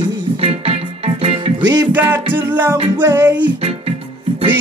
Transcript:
We've got a long way.